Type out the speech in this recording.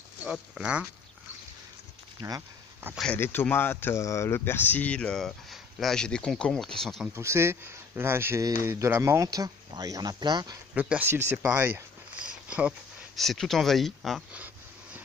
Hop, là. Voilà. Après, les tomates, le persil. Là, j'ai des concombres qui sont en train de pousser. Là, j'ai de la menthe. Il y en a plein. Le persil, c'est pareil. Hop, c'est tout envahi. Hein.